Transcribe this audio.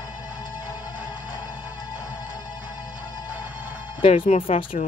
There's more faster.